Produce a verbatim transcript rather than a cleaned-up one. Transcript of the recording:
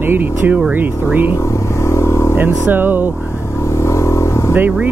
eighty-two or eighty-three. And so they